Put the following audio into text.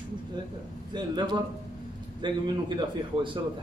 مش تلاقي ال liver تلاقي منه كده في حويصله.